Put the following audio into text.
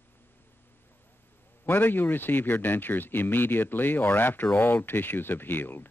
Whether you receive your dentures immediately or after all tissues have healed,